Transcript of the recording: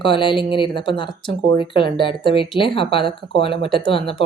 കോലായിൽ ഇങ്ങനെ ഇരുന്നപ്പോൾ നിറച്ചും കോഴികളുണ്ട് അടുത്ത വീട്ടിൽ. അപ്പോൾ അതൊക്കെ കോലമുറ്റത്ത് വന്നപ്പോൾ.